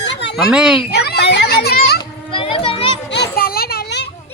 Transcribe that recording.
Mummy.